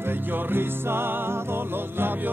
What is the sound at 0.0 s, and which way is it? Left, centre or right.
Music, right.